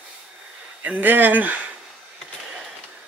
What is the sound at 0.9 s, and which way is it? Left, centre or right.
Speech, right.